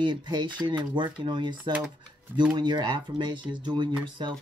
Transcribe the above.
Being patient and working on yourself, doing your affirmations, doing your self.